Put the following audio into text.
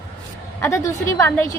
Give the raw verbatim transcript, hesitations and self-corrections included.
आता दुसरी बांधायची.